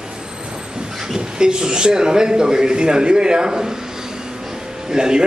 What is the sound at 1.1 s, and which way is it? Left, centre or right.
A man's voice, right.